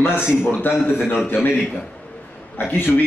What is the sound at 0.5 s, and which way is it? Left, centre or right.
Speech, left.